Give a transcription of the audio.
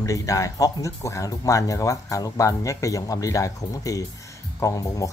Ly đài hot nhất của hãng Luxman nha các bác. Hãng Luxman nhắc về dòng âm ly đài khủng thì còn một.